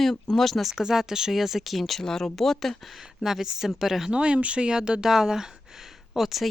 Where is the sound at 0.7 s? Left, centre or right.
Centre.